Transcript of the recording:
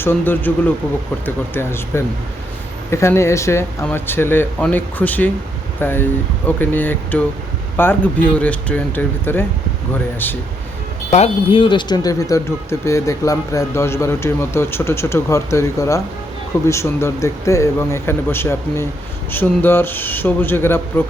সৌন্দর্যগুলো উপভোগ করতে করতে আসবেন। এখানে এসে আমার ছেলে অনেক খুশি, তাই ওকে নিয়ে একটু পার্ক ভিউ রেস্টুরেন্টের ভিতরে ঘুরে আসি। পার্ক ভিউ রেস্টুরেন্টের ভিতর ঢুকতে পেয়ে দেখলাম প্রায় 10-12টির মতো ছোট ছোট ঘর তৈরি করা, খুবই সুন্দর দেখতে। এবং এখানে বসে আপনি সুন্দর সবুজে ঘেরা।